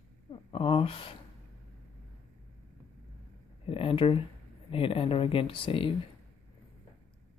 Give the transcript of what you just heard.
Off, hit enter, and hit enter again to save.